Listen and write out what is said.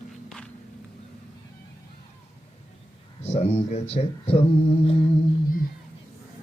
సంగచత్వం.